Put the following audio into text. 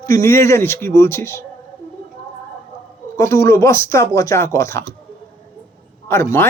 তুই নিজে জানিস কি বলছিস? কতগুলো বস্তা পচা কথা। আর।